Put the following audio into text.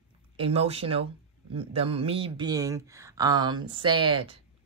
emotional, the me being sad.